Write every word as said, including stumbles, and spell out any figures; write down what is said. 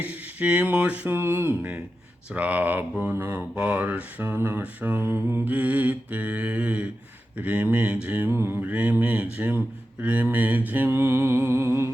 নিঃসীম শূন্যে শ্রাবণ বর্ষণ সঙ্গীতে রিমি ঝিম রিমি ঝিম রিমি ঝিম।